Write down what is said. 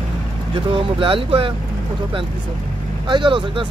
جتھوں موبائل نہیں پوایا، اتھوں 3500۔ اج کل ہو سکدا۔